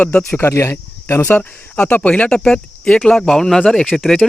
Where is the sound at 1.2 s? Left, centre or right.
Left.